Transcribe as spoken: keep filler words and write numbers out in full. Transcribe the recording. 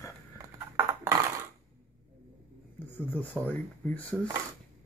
This is the side pieces.